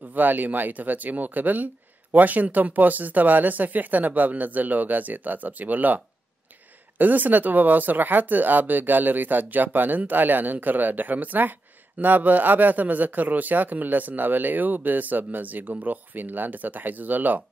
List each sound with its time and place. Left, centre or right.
0.1 s a man's voice: right